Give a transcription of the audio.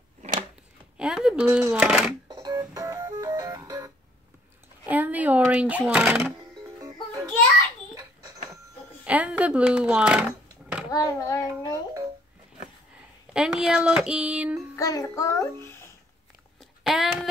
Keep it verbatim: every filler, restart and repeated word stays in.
And the blue one. And the orange one. And the blue one. And yellow in. And